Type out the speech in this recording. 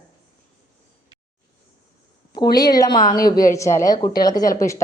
പുളിയുള്ള മാങ്ങ ഉപയോഗിച്ചാൽ കുട്ടികൾക്ക് ചിലപ്പോൾ.